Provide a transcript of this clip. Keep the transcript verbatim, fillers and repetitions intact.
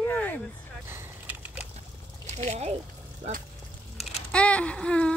Hello. Uh-huh.